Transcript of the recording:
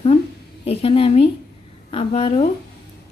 এখন এখানে আমি আবারও